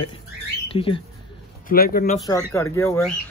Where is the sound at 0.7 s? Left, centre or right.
Centre.